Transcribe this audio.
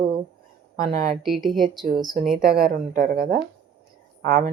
మన టీటీహెచ్ సునీత గారు ఉంటారు కదా, ఆమె.